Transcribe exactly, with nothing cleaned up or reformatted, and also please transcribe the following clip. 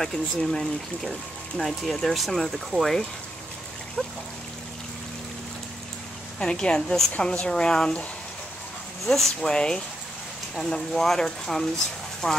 I can zoom in, you can get an idea. There's some of the koi. And again, this comes around this way, and the water comes from